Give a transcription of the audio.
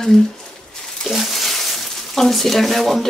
Yeah, honestly don't know what I'm